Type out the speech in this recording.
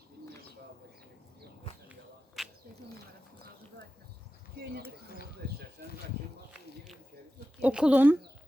Okulun.